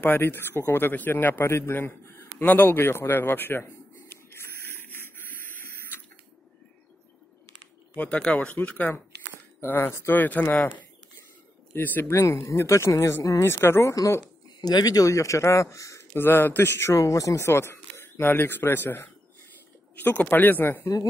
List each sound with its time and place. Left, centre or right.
0.0 s a man's voice: left
4.1 s a sound: left
7.9 s speech: centre
9.6 s speech: left
11.7 s speech: left
12.1 s a man's voice: left
14.6 s a man's voice: left
16.1 s a man's voice: left